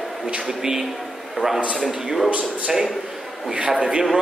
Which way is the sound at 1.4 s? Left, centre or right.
Centre.